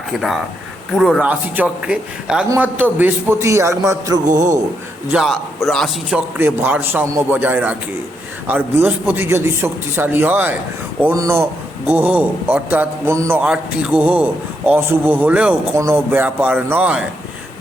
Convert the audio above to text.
রাখে না। পুরো রাশিচক্রে একমাত্র বৃহস্পতি একমাত্র গ্রহ যা রাশিচক্রে ভারসাম্য বজায় রাখে। আর বৃহস্পতি যদি শক্তিশালী হয়, অন্য গ্রহ অর্থাৎ অন্য 8টি গ্রহ অশুভ হলেও কোনো ব্যাপার নয়।